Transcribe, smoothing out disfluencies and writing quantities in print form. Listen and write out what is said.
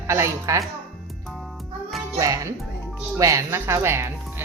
อะไรอยู่คะ แหวน แหวนนะคะ แหวน